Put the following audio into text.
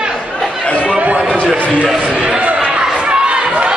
That's 1 point for Jesse. Yes, it is.